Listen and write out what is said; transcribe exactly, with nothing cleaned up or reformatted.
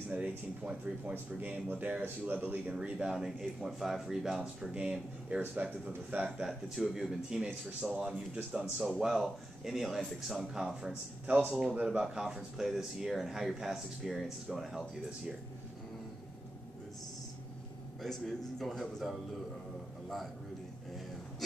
At eighteen point three points per game. Ladarius, you led the league in rebounding, eight point five rebounds per game, irrespective of the fact that the two of you have been teammates for so long. You've just done so well in the Atlantic Sun Conference. Tell us a little bit about conference play this year and how your past experience is going to help you this year. Mm, it's basically it's gonna help us out a little, uh, a lot, really. And